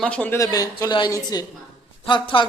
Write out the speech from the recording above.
মা সন্ধে দেবে, চলে আয় নিচে। থাক থাক।